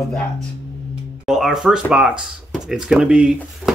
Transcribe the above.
That. Well, our first box, it's going to be